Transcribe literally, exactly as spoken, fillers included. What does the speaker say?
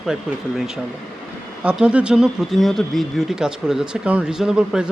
Subscribe করে ফেলবেন ইনশাআল্লাহ। আপনাদের জন্য প্রতিনিয়ত বিট বিউটি কাজ করে যাচ্ছে, কারণ রিজনেবল প্রাইসের।